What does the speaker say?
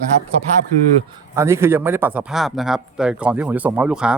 นะครับ สภาพคืออันนี้คือยังไม่ได้ปรับสภาพนะครับ แต่ก่อนที่ผมจะส่งมอบลูกค้า